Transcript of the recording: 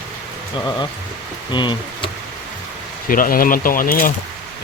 Oo. Sira na naman tong ano nyo.